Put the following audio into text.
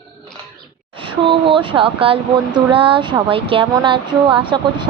শুভ সকাল বন্ধুরা, সবাই কেমন আছো? আশা করি।